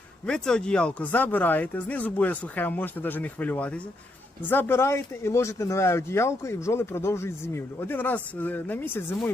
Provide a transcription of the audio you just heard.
Ви це одіялко забираєте, знизу буде сухе, можете навіть не хвилюватися. Забираєте і ложите нове одіялко, і бджоли продовжують зимівлю. Один раз на місяць зимою.